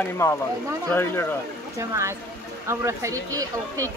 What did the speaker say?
ماڵان چای لێرە. جەماعەت، ئەمڕۆ خەریکی ئەڵقەی.